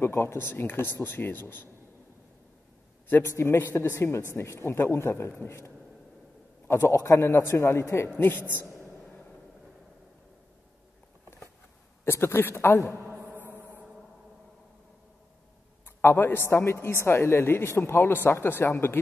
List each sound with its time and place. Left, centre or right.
0.0 s speech: left
3.3 s a man's voice: left
6.7 s a man's voice: left
8.2 s speech: left
9.0 s train: centre
12.0 s a man's voice: left
13.3 s music: right
16.0 s a man's voice: left